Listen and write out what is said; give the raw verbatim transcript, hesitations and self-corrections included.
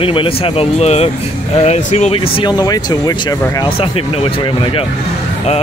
Anyway, let's have a look, uh, see what we can see on the way to whichever house. I don't even know which way I'm gonna go. Uh,